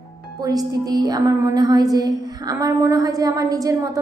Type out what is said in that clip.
পরিস্থিতি আমার মনে হয় যে আমার নিজের মতো।